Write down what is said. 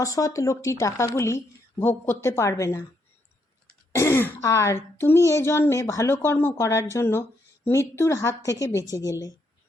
অসৎ লোকটি টাকাগুলি ভোগ করতে পারবে না। আর তুমি এ জন্মে ভালো কর্ম করার জন্য মৃত্যুর হাত থেকে বেঁচে গেলে।